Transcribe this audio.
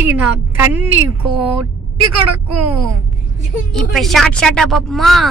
நான் தண்ணி கொட்டி கிடக்கும். இப்ப ஷார்ட் ஷார்ட்டா பாப்போமா?